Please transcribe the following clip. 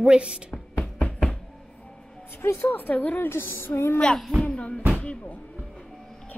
Wrist. It's pretty soft. I literally just slammed my hand on the table.